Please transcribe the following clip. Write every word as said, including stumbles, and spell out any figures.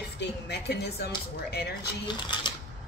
Shifting mechanisms or energy.